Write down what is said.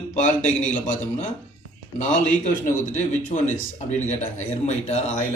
பாலிடெக்னிக்கில் பார்த்தோம்னா நாலு ஈக்குவேஷனை கொடுத்துட்டு which one is அப்படின்னு கேட்டாங்க. எர்மைட்டா, ஆயில்.